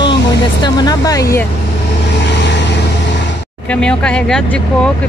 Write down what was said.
Ainda estamos na Bahia. Caminhão carregado de coco.